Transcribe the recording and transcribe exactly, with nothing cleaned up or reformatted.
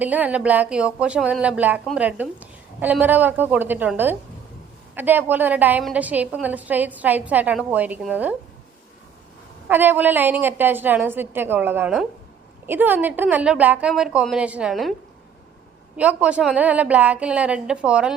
നല്ല black yoke portion വന്ന് നല്ല ബ്ലാക്കും റെഡും നല്ല മിറർ വർക്ക് കൊടുത്തിട്ടുണ്ട്. അതേപോലെ നല്ല ഡയമണ്ട് ഷേപ്പും നല്ല സ്ട്രൈറ്റ് സ്ട്രൈപ്സ് ആയിട്ടാണ് പോയിരിക്കുന്നത്. അതേപോലെ ലൈനിങ് അറ്റാച്ച്ഡ് ആണ്, സ്ലിറ്റ് ഒക്കെ ഉള്ളതാണ്. ഇത് വന്നിട്ട് നല്ല black and white combination ആണ്. യോക്ക് പോർഷൻ വന്നിട്ട് നല്ല ബ്ലാക്കിൽ നല്ല റെഡ് ഫ്ലോറൽ.